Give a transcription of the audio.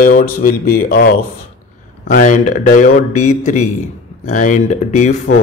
Diodes will be off and diode D3 and D4